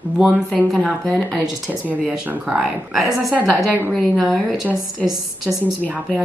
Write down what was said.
One thing can happen and it just tips me over the edge and I'm crying. As I said, like, I don't really know. It just seems to be happening.